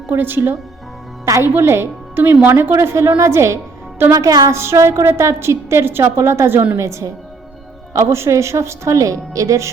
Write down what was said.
করেছিল। তাই বলে তুমি মনে করে ফেলো না যে তোমাকে আশ্রয় করে তার চিত্তের চপলতা জন্মেছে। অবশ্য এসব স্থলে এদের।